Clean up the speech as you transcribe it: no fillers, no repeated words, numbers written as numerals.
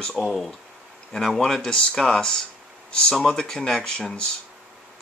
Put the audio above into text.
Old, and I want to discuss some of the connections.